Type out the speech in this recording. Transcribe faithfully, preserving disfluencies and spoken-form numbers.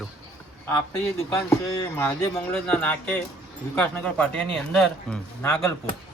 આપણી દુકાન છે મહાદેવ બંગલોના નાકે, વિકાસનગર પાટિયાની અંદર, હમ. નાગલપુર.